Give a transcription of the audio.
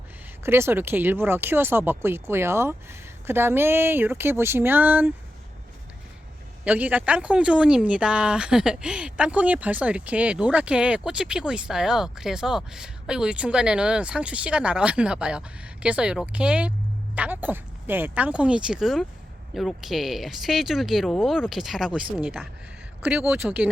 그래서 이렇게 일부러 키워서 먹고 있고요. 그 다음에 이렇게 보시면 여기가 땅콩 존입니다. 땅콩이 벌써 이렇게 노랗게 꽃이 피고 있어요. 그래서 아이고, 중간에는 상추 씨가 날아왔나 봐요. 그래서 이렇게 땅콩, 네, 땅콩이 지금 이렇게 세 줄기로 이렇게 자라고 있습니다. 그리고 저기는